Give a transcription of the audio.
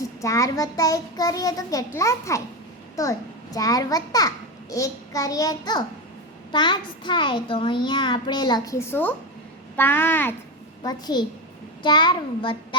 4 વત્તા 1 કરીએ તો કેટલા થાય? તો 4 વત્તા 1 કરીએ તો 5 થાય. તો અહીંયા આપણે લખીશું 5. પછી 4 વત્તા.